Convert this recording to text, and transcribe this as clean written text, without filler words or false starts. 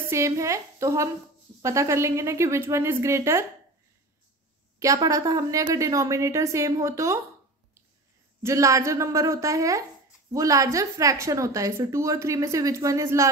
Same है तो हम पता कर लेंगे ना कि which one is greater. क्या पढ़ा था हमने, अगर डिनोमिनेटर सेम हो तो जो लार्जर नंबर होता है वो लार्जर फ्रैक्शन होता है। सो 2 और 3 में से which one is